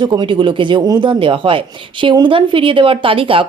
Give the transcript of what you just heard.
কমিটিগুলোকে যে অনুদান দেওয়া হয় সেই অনুদান ফিরিয়ে দেওয়ার তালিকা।